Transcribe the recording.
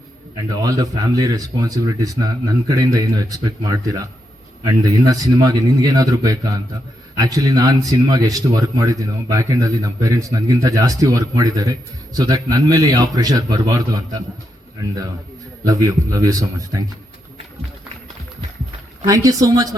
And all the family ರೆಸ್ಪಾನ್ಸಿಬಿಲಿಟೀಸ್ನ ನನ್ನ ಕಡೆಯಿಂದ ಏನು ಎಕ್ಸ್ಪೆಕ್ಟ್ ಮಾಡ್ತೀರಾ? ಆ್ಯಂಡ್ ಇನ್ನು ಸಿನಿಮಾಗೆ ನಿನ್ಗೇನಾದರೂ ಬೇಕಾ ಅಂತ. ಆ್ಯಕ್ಚುಲಿ ನಾನು ಸಿನಿಮಾಗೆ ಎಷ್ಟು ವರ್ಕ್ ಮಾಡಿದ್ದೀನೋ, ಬ್ಯಾಕ್ ಎಂಡಲ್ಲಿ ನಮ್ಮ ಪೇರೆಂಟ್ಸ್ ನನಗಿಂತ ಜಾಸ್ತಿ ವರ್ಕ್ ಮಾಡಿದ್ದಾರೆ. ಸೊ that ನನ್ನ ಮೇಲೆ ಯಾವ ಪ್ರೆಷರ್ ಬರಬಾರ್ದು ಅಂತ. And love you, love you so much. Thank you. Thank you so much.